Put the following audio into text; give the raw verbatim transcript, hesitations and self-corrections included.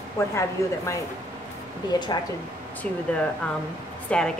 what have you, that might be attracted to the um, static.